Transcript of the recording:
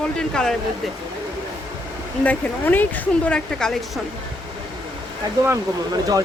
Golden কালারের মধ্যে দেখেন, অনেক সুন্দর একটা কালেকশন। একদম আনকমন, মানে।